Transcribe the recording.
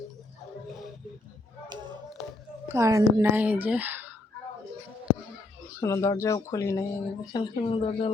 Current নাই, এই যে কোনো দরজাও খুলি নাই, এখানে কোনো দরজা।